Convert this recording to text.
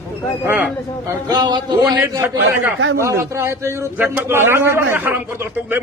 हा. गावात वो नीट झक मारेगा. काय म्हणलं? गावात राहायचं विरोध झक मारतो, लाज वाटते, हराम करतो. तो लय.